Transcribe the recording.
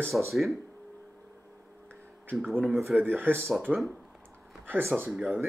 Hissasin. Çünkü bunun müfredi hissatun. Hissasın geldi.